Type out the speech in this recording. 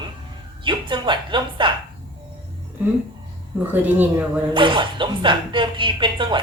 ยุบจังหวัดล่มสัก ບໍ່ເຄີຍໄດ້ຍິນມາບໍ່? จังหวัดหล่มสักเดิมทีเป็นจังหวัด